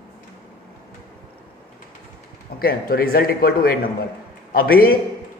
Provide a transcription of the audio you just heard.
Okay, तो result equal to 8 number. अभी।